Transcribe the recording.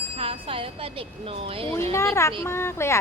ค่ะใส่ตั้งแต่เด็กน้อยเลย อุ้ยน่ารักมากเลยอ่ะ